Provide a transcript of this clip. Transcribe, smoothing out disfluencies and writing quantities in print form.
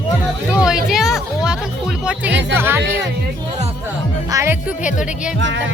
তো ওই যে ও এখন ফুল পড়ছে, কিন্তু আমি আর একটু ভেতরে গিয়ে ফুলটা।